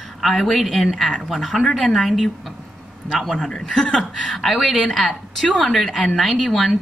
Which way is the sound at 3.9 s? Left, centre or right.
Centre.